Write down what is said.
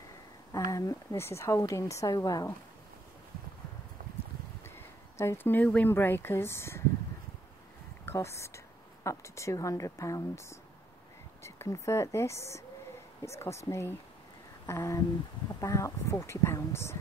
This is holding so well. Those new windbreakers cost up to £200. To convert this, it's cost me about £40.